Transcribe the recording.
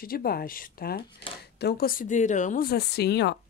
De baixo, tá? Então, consideramos assim, ó.